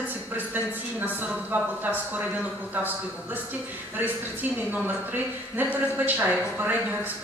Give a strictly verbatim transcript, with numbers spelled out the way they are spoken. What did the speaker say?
Пристанційна, сорок два Полтавського району Полтавської області, реєстраційний номер три, не передбачає попереднього.